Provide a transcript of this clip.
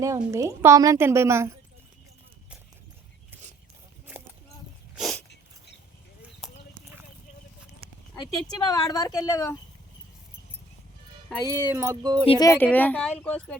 ఉంది. పాములను తిని భయమా? అవి తెచ్చి బాబు, ఆడ వరకు వెళ్ళావు. అవి మగ్గు. ఇవేటివే? కాయలు కోసి.